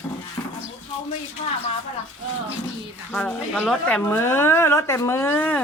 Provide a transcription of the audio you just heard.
เขาไม่ผ้ามาปะล่ะ ไม่มี ก็รถแต่มือรถแต่มือ